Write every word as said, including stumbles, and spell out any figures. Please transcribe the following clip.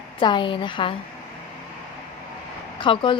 ใจนะคะ เขาก็